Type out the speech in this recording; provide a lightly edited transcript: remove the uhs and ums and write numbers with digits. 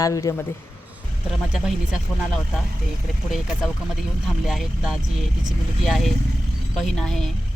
व्हिडिओमध्ये. तर माझ्या बहिणीचा फोन आला होता. ते इकडे पुढे एका चौकामध्ये येऊन थांबले आहेत. दाजी आहे, तिची मुलगी आहे, बहीण आहे.